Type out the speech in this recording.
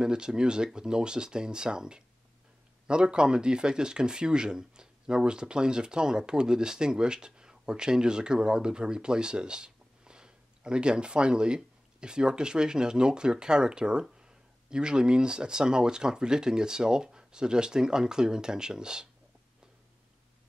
Minutes of music with no sustained sound. Another common defect is confusion. In other words, the planes of tone are poorly distinguished or changes occur at arbitrary places. And again, finally, if the orchestration has no clear character, usually means that somehow it's contradicting itself, suggesting unclear intentions.